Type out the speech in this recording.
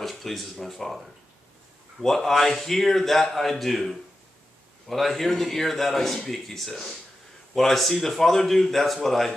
Which pleases my Father. What I hear, that I do. What I hear in the ear, that I speak, he said. What I see the Father do, that's what I